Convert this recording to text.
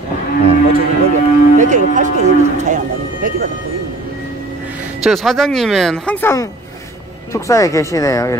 뭐 저기 여기 100kg, 80kg 지금 차이 안 나는 거 100kg 다 거의. 저 사장님은 항상 축사에 계시네요.